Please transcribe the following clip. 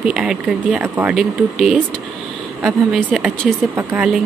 भी ऐड कर दिया according to test. अब हम इसे अच्छे से पका लेंगे।